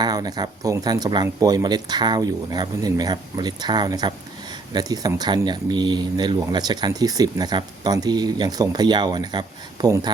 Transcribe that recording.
าวนะครับพระองค์ท่านกำลังโปรยเมล็ดข้าวอยู่นะครับเห็นไหมครับเมล็ดข้าวนะครับ และที่สำคัญเนี่ยมีในหลวงรัชกาลที่ 10นะครับ ตอนที่ยังทรงพระเยาว์นะครับพระองค์ท่าน